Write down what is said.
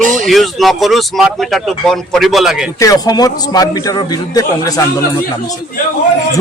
Use নকৰোঁ, smart মিটাৰটো বন্ধ কৰিব লাগে। গোটেই অসমত স্মাৰ্ট মিটাৰৰ বিৰুদ্ধে কংগ্ৰেছ আন্দোলনত নামিছে।